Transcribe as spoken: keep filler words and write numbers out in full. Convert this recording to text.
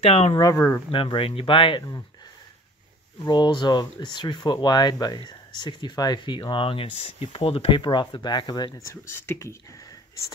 Down rubber membrane. You buy it in rolls of, it's three foot wide by sixty-five feet long, and it's, you pull the paper off the back of it and it's sticky. It